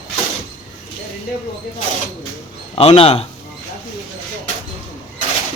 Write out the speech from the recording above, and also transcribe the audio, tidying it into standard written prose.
అవునా?